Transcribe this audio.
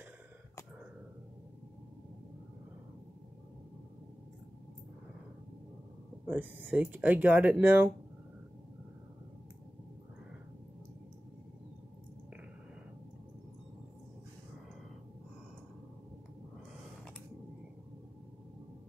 I think I got it now.